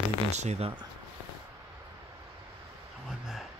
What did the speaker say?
You can see that. That one there.